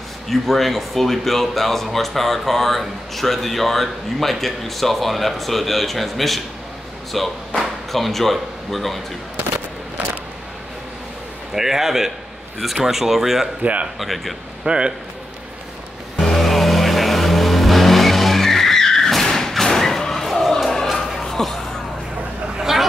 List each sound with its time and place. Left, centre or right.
0.3 s speech: centre
11.5 s speech: centre
13.6 s speech: right
13.9 s speech: centre
14.6 s speech: right
16.2 s vehicle: centre
21.2 s a sound: centre
22.6 s vehicle: centre